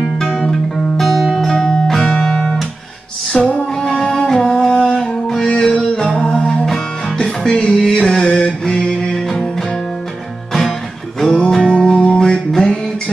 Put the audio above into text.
So I will lie defeated here, though it may